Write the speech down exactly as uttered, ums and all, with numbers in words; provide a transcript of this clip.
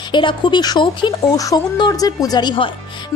এরা খুবই শৌখিন ও সৌন্দর্যের পূজারী হয়।